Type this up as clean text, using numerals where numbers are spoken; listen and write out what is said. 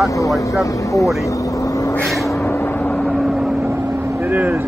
Until like 7:40. It is